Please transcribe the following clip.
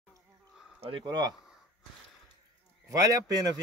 Olha aí, coroa. Vale a pena vir.